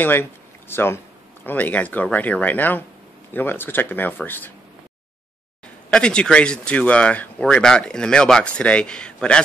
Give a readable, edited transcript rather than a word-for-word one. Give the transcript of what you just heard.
Anyway, so I'm gonna let you guys go right here, right now. You know what? Let's go check the mail first. Nothing too crazy to worry about in the mailbox today, but as